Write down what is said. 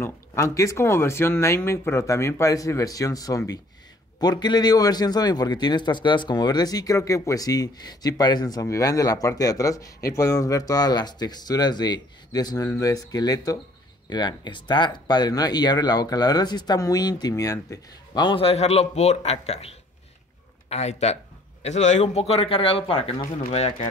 Aunque es como versión Nightmare, pero también parece versión zombie. ¿Por qué le digo versión zombie? Porque tiene estas cosas como verdes y creo que pues sí parecen zombie. Vean de la parte de atrás, ahí podemos ver todas las texturas de su esqueleto. Y vean, está padre, ¿no? Y abre la boca, la verdad sí está muy intimidante. Vamos a dejarlo por acá. Ahí está. Eso lo dejo un poco recargado para que no se nos vaya a caer.